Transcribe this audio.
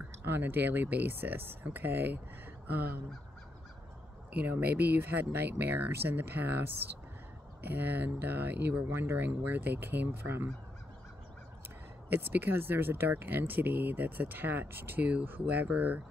on a daily basis, okay? You know, maybe you've had nightmares in the past and you were wondering where they came from. It's because there's a dark entity that's attached to whoever